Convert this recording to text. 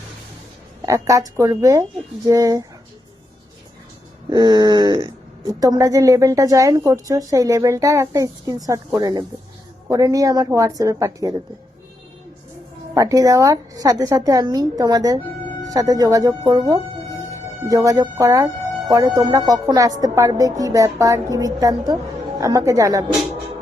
এক কাজ করবে যে তোমরা যে লেভেলটা জয়েন করছো সেই লেভেলটার একটা স্ক্রিনশট করে নেবে, করে নিয়ে আমার হোয়াটসঅ্যাপে পাঠিয়ে দেবে। পাঠিয়ে দেওয়ার সাথে সাথে আমি তোমাদের সাথে যোগাযোগ করব। যোগাযোগ করার পরে তোমরা কখন আসতে পারবে, কি ব্যাপার কি বৃত্তান্ত আমাকে জানাবে।